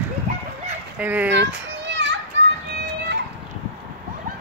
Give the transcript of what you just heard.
Evet.